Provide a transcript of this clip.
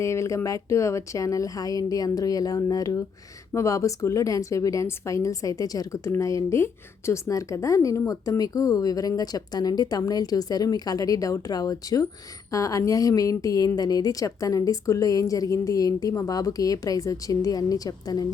Welcome back to our channel. Hi అండి, అందరూ ఎలా ఉన్నారు? మా బాబు స్కూల్లో dance baby dance finals అయితే జరుగుతున్నాయండి. చూస్తున్నారు కదా, నేను మొత్తం మీకు వివరంగా చెప్తానండి. తమ్నైల్ చూశారు, మీకు ఆల్రెడీ డౌట్ రావచ్చు, అన్యాయం ఏంటి ఏందనేది చెప్తానండి. స్కూల్లో ఏం జరిగింది ఏంటి, మా బాబుకి ఏ ప్రైజ్ వచ్చింది అన్నీ చెప్తానండి.